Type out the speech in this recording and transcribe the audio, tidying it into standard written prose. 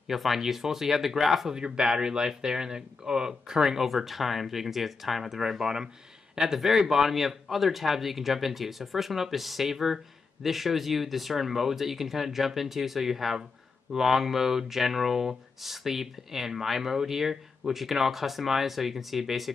you'll find useful. So you have the graph of your battery life there and then occurring over time, so you can see the time at the very bottom. And at the very bottom, you have other tabs that you can jump into. So first one up is Saver. This shows you the certain modes that you can kind of jump into. So you have long mode, general, sleep, and my mode here, which you can all customize. So you can see